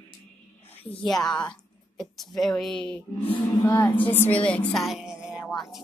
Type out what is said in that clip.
Yeah, it's just really exciting and I want to.